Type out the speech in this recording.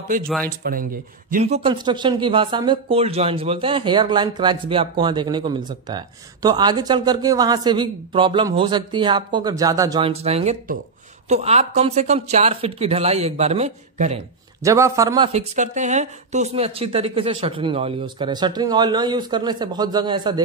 पे ज्वाइंट्स पड़ेंगे, जिनको कंस्ट्रक्शन की भाषा में कोल्ड ज्वाइंट्स बोलते हैं। Hair line cracks भी आपको वहां देखने को मिल सकता है। तो आगे चल करके वहां से भी प्रॉब्लम हो सकती है आपको अगर ज्यादा ज्वाइंट्स रहेंगे तो। आप कम से कम 4 फीट की ढलाई एक बार में करें। जब आप फर्मा फिक्स करते हैं तो उसमें अच्छी तरीके से shuttering oil use करें। शटरिंग ऑयल ना यूज करने से बहुत जगह ऐसा।